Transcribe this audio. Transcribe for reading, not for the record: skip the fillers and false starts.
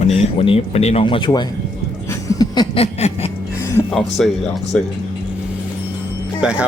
วันนี้น้องมาช่วย ออกสื่อออกสื่อ ไปครับ